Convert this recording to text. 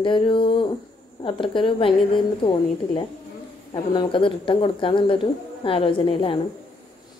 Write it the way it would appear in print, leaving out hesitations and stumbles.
ഒരു അത്രക്കൊരു ഭംഗി ഇതിന് തോന്നിയിട്ടില്ല. അപ്പം നമുക്കത് റിട്ടേൺ കൊടുക്കാമെന്നുള്ളൊരു ആലോചനയിലാണ്.